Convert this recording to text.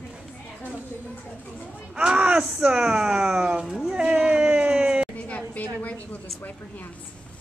Awesome! Yay! They got baby wipes, we'll just wipe her hands.